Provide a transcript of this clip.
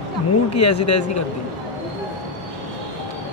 Mood की ऐसी तैसी कर दी।